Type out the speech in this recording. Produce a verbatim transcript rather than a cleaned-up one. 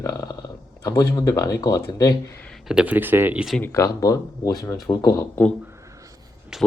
안 보신 분들 많을 것 같은데 넷플릭스에 있으니까 한번 보시면 좋을 것 같고. 두